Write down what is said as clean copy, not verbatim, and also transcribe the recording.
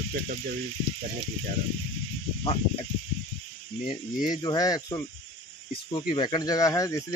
पे कब्जा भी करने के विचार है। हाँ, ये जो है एक्चुअल इसको की वैकेंट जगह है, इसलिए।